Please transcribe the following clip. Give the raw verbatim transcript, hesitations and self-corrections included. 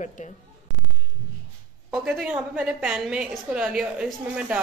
करते हैं। ओके, तो यहाँ पे मैंने पैन में इसको डाल लिया और इसमें मैं डाल।